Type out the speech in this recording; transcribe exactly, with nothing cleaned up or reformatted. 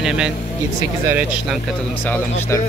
Hemen yedi sekiz araçla katılım sağlamışlar.